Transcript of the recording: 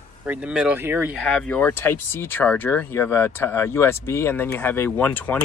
Right in the middle here, you have your Type-C charger. You have a USB, and then you have a 120